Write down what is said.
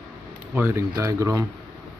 Wiring diagram.